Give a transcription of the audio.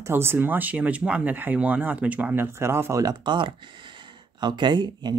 الماشية مجموعة من الحيوانات، مجموعة من الخراف أو الأبقار، okay، يعني.